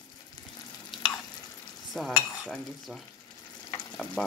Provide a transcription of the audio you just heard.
Sauce and guess what? A